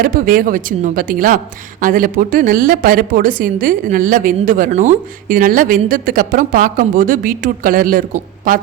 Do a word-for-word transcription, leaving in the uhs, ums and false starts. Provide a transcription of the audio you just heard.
பருப்பு வேக வச்சுருந்தோம் பார்த்தீங்களா, அதில் போட்டு நல்லா பருப்போடு சேர்ந்து நல்லா வெந்து வரணும். இது நல்லா வெந்ததுக்கு அப்புறம் பார்க்கும்போது பீட்ரூட் கலரில் இருக்கும்.